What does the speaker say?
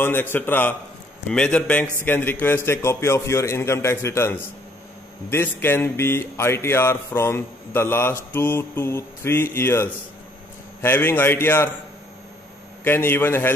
Etc. Major banks can request a copy of your income tax returns. This can be ITR from the last 2 to 3 years. Having ITR can even help.